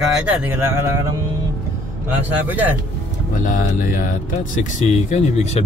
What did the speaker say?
Kaya dyan, di kailangan ng masabi dyan. Wala na yata. Siksikan, ibig sabihin.